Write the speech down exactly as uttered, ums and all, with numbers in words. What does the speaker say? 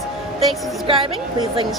Thanks for subscribing. Please like and